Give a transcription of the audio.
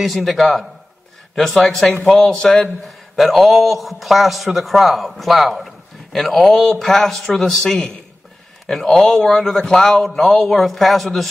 Pleasing to God. Just like St. Paul said that all passed through the cloud, and all passed through the sea, and all were under the cloud, and all were passed through the